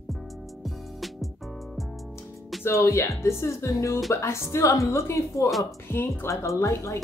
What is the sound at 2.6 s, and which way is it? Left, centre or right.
Speech, left.